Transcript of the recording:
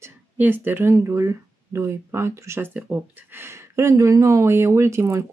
Este rândul 2, 4, 6, 8. Rândul 9 e ultimul.